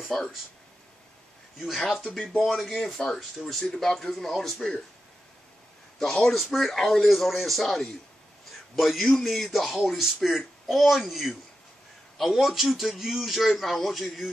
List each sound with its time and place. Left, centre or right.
0.0 s speech: centre
2.4 s a man's voice: centre
5.9 s a man's voice: centre